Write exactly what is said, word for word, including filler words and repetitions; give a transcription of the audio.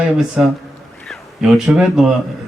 І, очевидно,